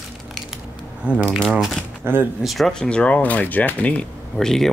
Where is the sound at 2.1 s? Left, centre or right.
Right.